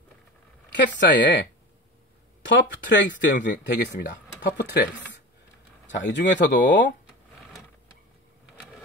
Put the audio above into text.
캡사의 터프 트랙스 되겠습니다. 터프 트랙스. 자, 이 중에서도